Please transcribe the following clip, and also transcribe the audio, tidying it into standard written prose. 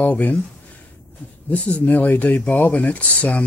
Bulb in. This is an LED bulb and it's